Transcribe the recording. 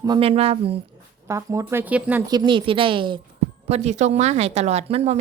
บ่แม่นว่า ปักหมุดไว้คลิปนั้นคลิปนี้สิได้เพิ่นสิส่งมาให้ตลอดมันบ่